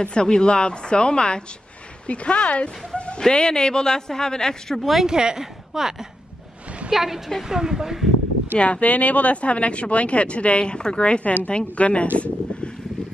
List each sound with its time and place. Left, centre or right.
0.0 s a woman's voice: left
3.2 s a woman's voice: left
4.7 s a woman's voice: centre
5.0 s a woman's voice: right
8.5 s speech: left